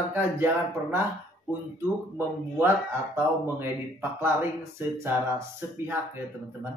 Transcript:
Jangan pernah untuk membuat atau mengedit paklaring secara sepihak ya teman-teman.